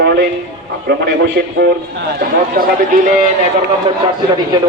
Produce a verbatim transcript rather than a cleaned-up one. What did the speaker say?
করলেন আক্রমণে হোসেনপুর, চমৎকারভাবে দিলেন এগারো নম্বর জার্সিধারী খেলোয়াড়।